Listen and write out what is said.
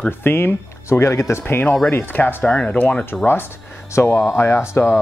Theme. So we got to get this paint already. It's cast iron. I don't want it to rust. So I asked